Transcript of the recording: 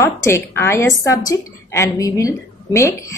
Take I as subject and we will make.